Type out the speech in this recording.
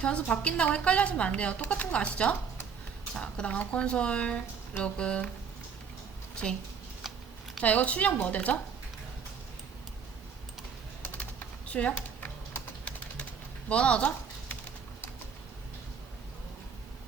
변수 바뀐다고 헷갈려하시면 안 돼요. 똑같은 거 아시죠? 자, 그 다음 console log j. 자, 이거 출력 뭐 되죠? 출력? 뭐 나오죠?